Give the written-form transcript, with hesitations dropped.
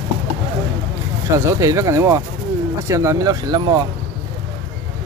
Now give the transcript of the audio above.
Hral zo thei vek ani maw? A siam dan min lo hrilh la maw?